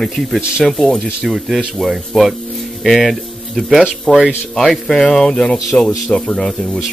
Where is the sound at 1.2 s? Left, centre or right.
Centre.